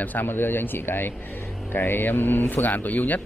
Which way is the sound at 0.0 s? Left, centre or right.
Left.